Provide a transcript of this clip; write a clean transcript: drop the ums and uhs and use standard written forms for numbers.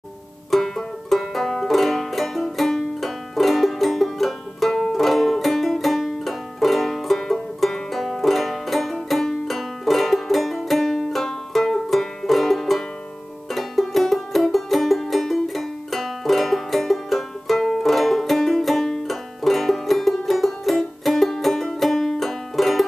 (no speech)